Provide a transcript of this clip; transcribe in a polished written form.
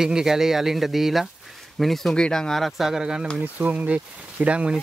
අලින්ගේ කැලේ අලින්ට දීලා මිනිස්සුන්ගේ ඉඩම් ආරක්ෂා කරගන්න, මිනිස්සුන්ගේ ඉඩම්.